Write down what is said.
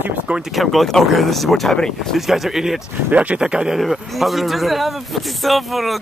Keeps going to camp going, okay, this is what's happening. These guys are idiots. They actually think I did. He doesn't have a fucking cell phone.